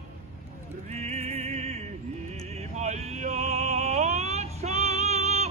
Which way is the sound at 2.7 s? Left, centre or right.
Right.